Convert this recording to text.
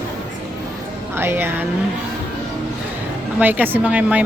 Ayan. May kasi mga may.